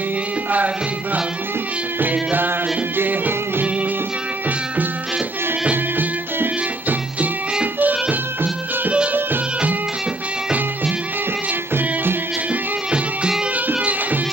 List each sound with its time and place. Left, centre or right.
3.0 s music: right
5.7 s music: right
11.7 s music: right
13.7 s music: right